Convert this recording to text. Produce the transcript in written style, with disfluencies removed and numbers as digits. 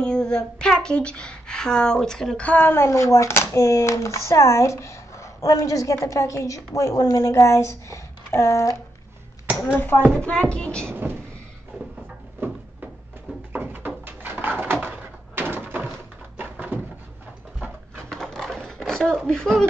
You the package, how it's gonna come and what's inside. Let me just get the package. Wait 1 minute, guys. I'm gonna find the package. So before we